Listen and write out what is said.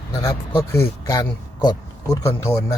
นะครับ ก็คือการกด Cruise Control นะ